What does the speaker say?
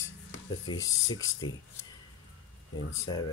That is 60. Then 7.